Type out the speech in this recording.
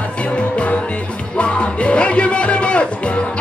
Thank you very much.